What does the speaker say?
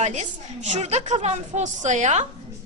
Şurada kalan fossaya.